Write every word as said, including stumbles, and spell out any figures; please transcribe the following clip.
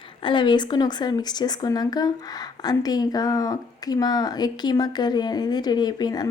అలా వేసుకుని ఒకసారి మిక్స్ చేసుకున్నాక అంతే, ఇంకా కీమా ఎగ్ కీమా కర్రీ అనేది రెడీ అయిపోయింది.